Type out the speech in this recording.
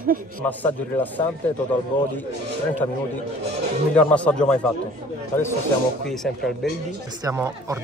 Massaggio rilassante, total body, 30 minuti, il miglior massaggio mai fatto. Adesso siamo qui sempre al Beldi, stiamo